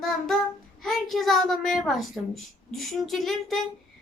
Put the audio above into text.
Da herkes ağlamaya başlamış. Düşünceleri de.